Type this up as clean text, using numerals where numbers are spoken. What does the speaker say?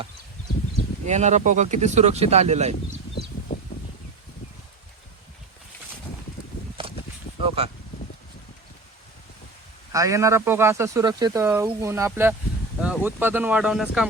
येणारा पोगा किती सुरक्षित आलेला आहे. हो का? हा येणारा पोगा असा सुरक्षित उगवून आपल्या उत्पादन वाढवण्यास काम.